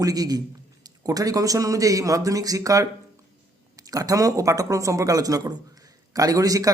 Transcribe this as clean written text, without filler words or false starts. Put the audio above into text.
কী কী? Kothari commission অনুযায়ী মাধ্যমিক শিক্ষার কাঠামো ও পাঠ্যক্রম সম্পর্কে আলোচনা করো। কারিগরি শিক্ষা।